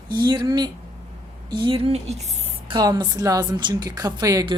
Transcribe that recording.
20 20x kalması lazım çünkü kafaya göre.